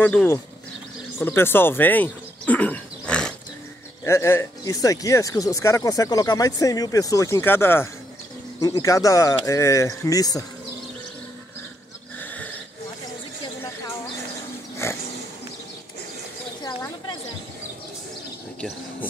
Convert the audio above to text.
Quando o pessoal vem, isso aqui, acho que os caras conseguem colocar mais de 100 mil pessoas aqui em cada missa. Ó, tem a musiquinha do Natal, ó. Vou tirar lá no presépio. Aqui, ó.